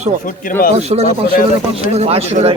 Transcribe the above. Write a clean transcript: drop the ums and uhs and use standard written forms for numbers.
500 টাকা, 500 টাকা, 500 টাকা, 500 টাকা।